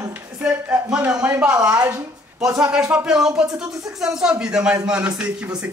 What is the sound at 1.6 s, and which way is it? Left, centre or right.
Speech, right.